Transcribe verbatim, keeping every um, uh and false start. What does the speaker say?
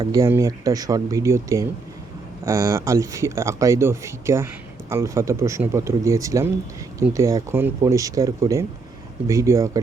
আগে আমি একটা শর্ট ভিডিওতে আলফি আকাইদ ফিকাহ আলফাতা প্রশ্নপত্র দিয়েছিলাম, কিন্তু এখন পরিষ্কার করে ভিডিও আকারে।